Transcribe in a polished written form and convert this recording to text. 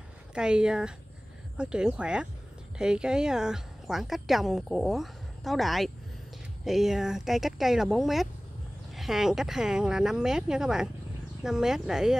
Cây phát triển khỏe. Thì cái khoảng cách trồng của táo đại thì cây cách cây là 4 m, hàng cách hàng là 5 m nha các bạn, 5 m để.